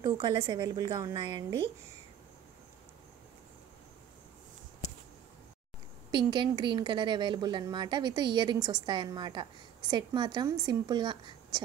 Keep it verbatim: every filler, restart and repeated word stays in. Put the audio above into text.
Two colours అవైలబుల్గా ఉన్నాయండి. Pink and green colour available అనమాట. With ear rings వస్తాయన్నమాట. సెట్ మాత్రం సింపుల్గా.